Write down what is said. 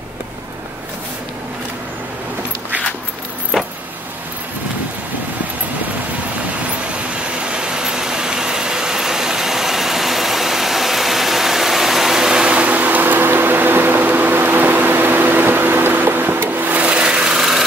(no speech)